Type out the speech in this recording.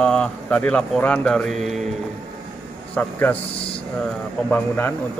Tadi laporan dari Satgas Pembangunan untuk